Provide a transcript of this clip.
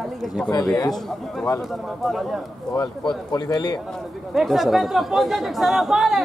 Τεχνικό δείκτης. Πολύ θέλει. Παίξε Πέτρο πόδια και ξαναπάρε!